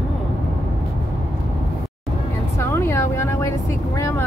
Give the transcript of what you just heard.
Antonio, we on our way to see Grandma.